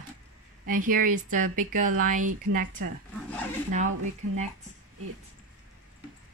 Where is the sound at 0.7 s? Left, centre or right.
Right.